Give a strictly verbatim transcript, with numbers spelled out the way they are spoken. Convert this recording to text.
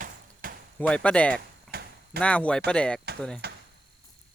ห้วยปลาแดก หน้าห้วยปลาแดกตัวนี้